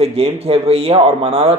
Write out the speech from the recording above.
Game खेल रही है और मनारा।